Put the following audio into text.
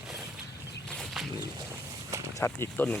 นี่ ชัดอีกต้นหนึ่ง